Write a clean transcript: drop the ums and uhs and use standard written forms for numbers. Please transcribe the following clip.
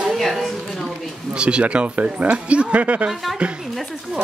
Yeah, this is vanilla bean. She's acting all fake now. No, I'm not joking. This is cool.